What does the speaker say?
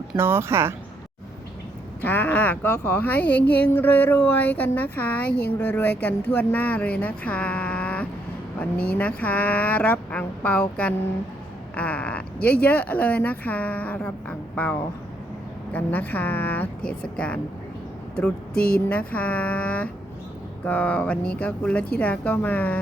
เนาะค่ะ ค่ะ ก็ขอให้เฮงๆรวยๆกันนะคะเฮงรวยๆกันทั่วหน้าเลยนะคะ วันนี้นะคะรับอั่งเปากัน เยอะๆเลยนะคะ รับอั่งเปา กันนะคะ เทศกาล ตรุษจีนนะคะ ก็วันนี้ก็กุลธิดาก็มา